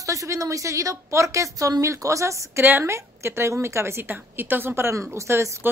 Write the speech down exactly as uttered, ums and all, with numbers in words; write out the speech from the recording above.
Estoy subiendo muy seguido porque son mil cosas, créanme, que traigo en mi cabecita. Y todas son para ustedes.